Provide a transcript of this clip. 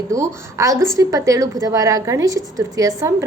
August 27 ಬುಧವಾರ ಗಣೇಶ ಚತುರ್ಥಿಯ ಸಂಭ್ರಮ.